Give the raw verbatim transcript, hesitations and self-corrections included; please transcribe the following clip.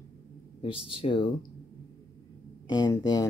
There's two. And then